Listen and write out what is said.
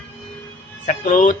สกรู